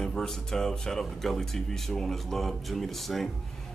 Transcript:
Versatile. Shout out to Gully TV showing his love. Jimmy the Saint.